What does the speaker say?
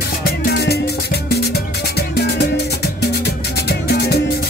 (no speech)